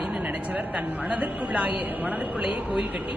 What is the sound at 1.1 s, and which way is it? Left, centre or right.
A woman's voice, right.